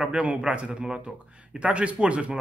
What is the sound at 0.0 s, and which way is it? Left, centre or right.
A man's voice, right.